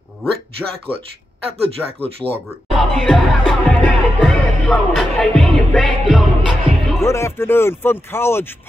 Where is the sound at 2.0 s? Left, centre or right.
Right.